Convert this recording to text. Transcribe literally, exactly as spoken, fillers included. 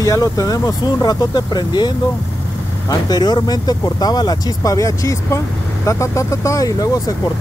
Ya lo tenemos un ratote prendiendo. Anteriormente cortaba la chispa, había chispa, ta, ta, ta, ta, ta, y luego se cortaba.